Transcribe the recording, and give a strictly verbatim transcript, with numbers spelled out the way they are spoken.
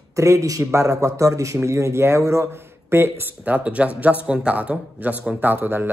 tredici quattordici milioni di euro, per, tra l'altro già, già scontato, già scontato dal,